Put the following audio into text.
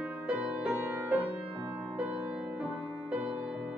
(no speech)